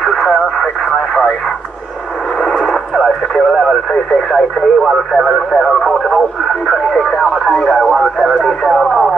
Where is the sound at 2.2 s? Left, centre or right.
Centre.